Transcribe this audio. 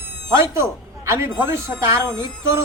হয়তো আমি ভবিষ্যতে আরো নিত্য।